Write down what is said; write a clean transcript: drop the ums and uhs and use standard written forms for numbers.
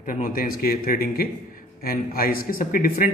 Turn होते हैं इसके थ्रेडिंग के एंड आईज के, सबके डिफरेंट।